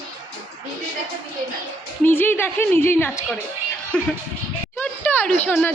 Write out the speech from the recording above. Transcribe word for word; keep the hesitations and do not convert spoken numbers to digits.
নিজেই দেখে, নিজেই নাচ করে। ছোট্ট আরু সোনা।